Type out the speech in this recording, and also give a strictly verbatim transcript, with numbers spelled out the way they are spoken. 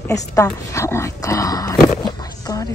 Está. Oh my God. Oh my God.